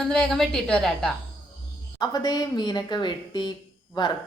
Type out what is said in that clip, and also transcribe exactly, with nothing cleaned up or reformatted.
ഒന്ന് വേഗം വെട്ടിയിട്ട് വരാട്ടാ. അപ്പോൾ ദേ മീനൊക്കെ വെട്ടി വറുക്കാൻ.